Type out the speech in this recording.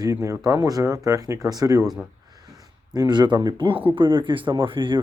Згідний, там уже техніка серйозна. Він вже там і плуг купив якийсь там офігів.